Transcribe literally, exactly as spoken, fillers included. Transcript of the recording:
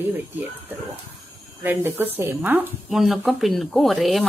வெட்டி எடுத்துருவோம். ரெண்டுக்கும் சேமா முன்னுக்கும் பின்னுக்கும் ஒரே.